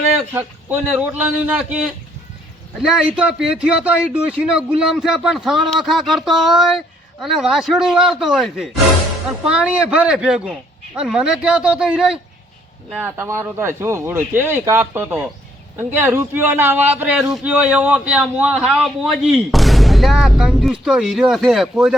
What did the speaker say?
કોઈને રોટલા નહીં નાખી. એટલે એ તો પેથીયો તો એ ડોશીનો ગુલામ છે, પણ સાણ આખા કરતો હોય અને વાસણું વાળતો હોય છે અને પાણી એ ભરે ભેગું, અને મને કહેતો તો ઈ રહી. એટલે આ તમારું તો શું ભૂડું કેવી કાપતો તો, અને કે રૂપિયો ના વાપરે, રૂપિયો એવો કે હાવ મોજી. એટલે આ કંજૂસ તો હીરો છે કોઈ.